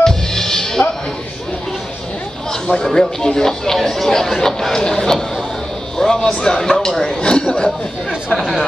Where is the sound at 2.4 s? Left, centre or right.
Centre.